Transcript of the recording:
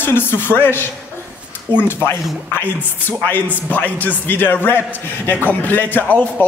Findest du fresh. Und weil du 1:1 bitest, wie der rappt, der komplette Aufbau.